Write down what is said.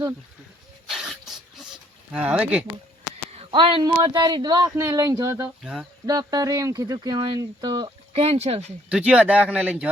હા, હવે કે. ઓયન હું તારી દવાખાને લઈને જોતો. હા. ડોક્ટરે એમ કીધું કે ઓયન તો કેન્સર છે. તું ચેવા દવાખાને લઈને?